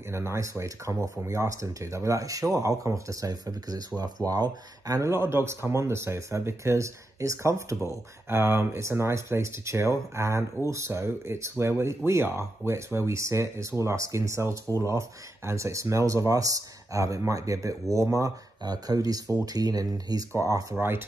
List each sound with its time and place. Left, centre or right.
0.1 s speech: right
5.0 s speech: right
18.6 s speech: right
20.7 s speech: right